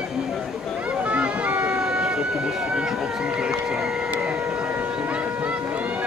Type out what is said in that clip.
Ich glaube, du musst für den Sport ziemlich leicht sein.